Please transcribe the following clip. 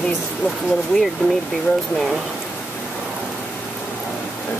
These look a little weird to me to be rosemary.